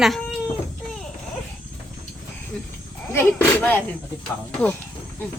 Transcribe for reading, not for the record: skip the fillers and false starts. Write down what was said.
นะ ได้ฮิตปีมาแล้ว ติดเขา โอ้